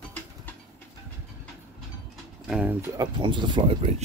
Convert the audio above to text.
And up onto the flybridge.